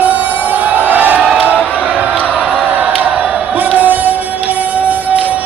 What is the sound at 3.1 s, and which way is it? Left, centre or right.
Music, right.